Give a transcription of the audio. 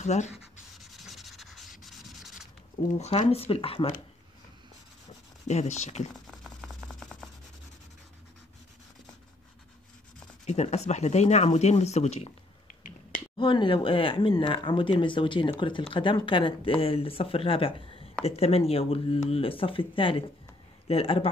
وخامس بالأحمر بهذا الشكل. إذا أصبح لدينا عمودين مزدوجين. هون لو عملنا عمودين مزدوجين لكرة القدم، كانت الصف الرابع للثمانية والصف الثالث للأربعة.